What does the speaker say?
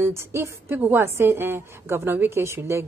And if people who are saying Governor Wike should let